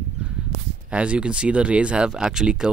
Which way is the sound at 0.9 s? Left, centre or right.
Centre.